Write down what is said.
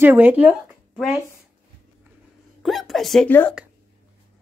Do it, look. Press. Press it, look.